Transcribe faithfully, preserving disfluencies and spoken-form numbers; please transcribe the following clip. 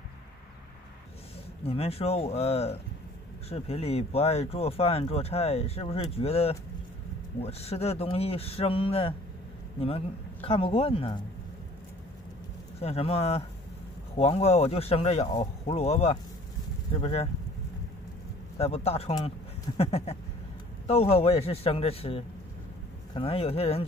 你们说我视频里不爱做饭做菜，是不是觉得我吃的东西生的，你们看不惯呢？像什么黄瓜我就生着咬，胡萝卜是不是？再不大葱，豆腐我也是生着吃。可能有些人。